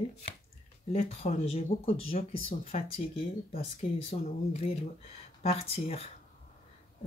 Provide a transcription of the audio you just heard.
L'étranger, beaucoup de gens qui sont fatigués parce qu'ils ont envie de partir.